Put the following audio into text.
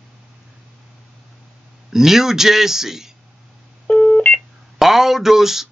New Jersey, all those.